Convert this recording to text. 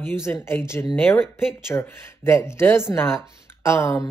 Using a generic picture that does not